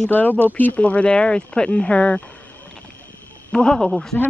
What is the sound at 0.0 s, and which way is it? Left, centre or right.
Speech, left.